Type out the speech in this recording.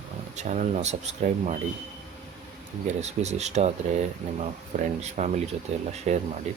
ಚಾನಲ್ನ ಸಬ್ಸ್ಕ್ರೈಬ್ ಮಾಡಿ. ನಿಮಗೆ ರೆಸಿಪೀಸ್ ಇಷ್ಟ ಆದರೆ ನಿಮ್ಮ ಫ್ರೆಂಡ್ಸ್, ಫ್ಯಾಮಿಲಿ ಜೊತೆ ಎಲ್ಲ ಶೇರ್ ಮಾಡಿ.